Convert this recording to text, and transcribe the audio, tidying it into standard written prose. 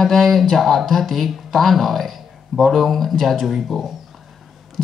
দেয় যা আধ্যাত্মিক তা নয়, বরং যা জৈব।